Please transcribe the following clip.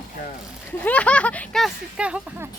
99 บาท.